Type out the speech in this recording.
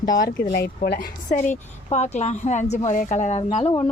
Dark, இது light போல். சரி பார்க்கலாம். அஞ்சு ஒரே கலராக இருந்தாலும் ஒன்று.